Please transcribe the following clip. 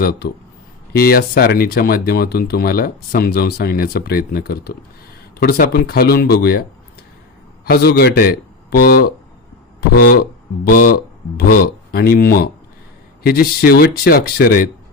जातो, हे या सारणीच्या माध्यमातून तुम्हाला समजावून सांगण्याचा प्रयत्न करतो. थोडंसं आपण खालून बघूया. हा जो गट आहे प, फ, ब, भ आणि म, हे जे शेवटचे अक्षर आहेत.